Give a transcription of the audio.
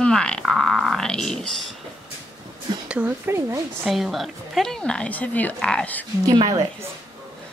My eyes. They look pretty nice. They look pretty nice if you ask me. Get my lips.